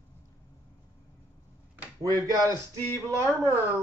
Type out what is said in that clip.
We've got a Steve Larmer